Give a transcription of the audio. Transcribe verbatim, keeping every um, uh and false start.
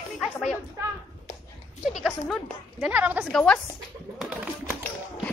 Ay, kabayo. Siya di ka sulod. Ganha ra man ta sa gawas.